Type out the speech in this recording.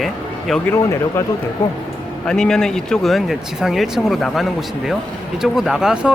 여기로 내려가도 되고, 아니면은 이쪽은 이제 지상 1층으로 나가는 곳인데요. 이쪽으로 나가서